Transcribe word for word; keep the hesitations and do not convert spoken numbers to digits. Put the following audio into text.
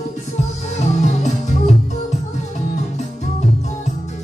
Coba untuk.